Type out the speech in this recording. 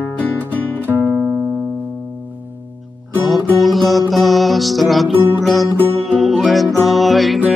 Απ' όλα τα άστρα του ουρανού ένα είναι.